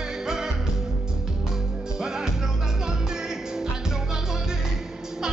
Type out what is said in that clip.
Burn. But I know that one day, I know that one day.